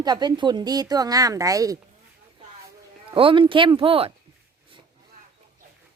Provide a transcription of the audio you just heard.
ก็เป็นผุ่นดีตัวงามได้ โอ้มันเข้มโพด